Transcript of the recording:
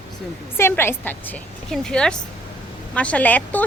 Same price থাকছে। দেখেন viewers, মাশাআল্লাহ এত।